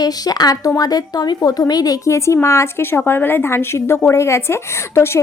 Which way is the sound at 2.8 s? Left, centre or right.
Left.